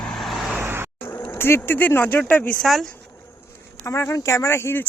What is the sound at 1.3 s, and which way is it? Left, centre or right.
Speech, left.